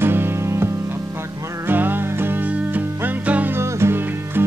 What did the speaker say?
I packed my rides, went down the hill.